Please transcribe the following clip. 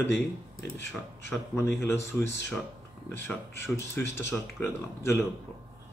দিই, এই যে শর্ট, শর্ট মানে হলো switch short, short সুইচটা শর্ট করে দিলাম, জ্বলে উঠবো।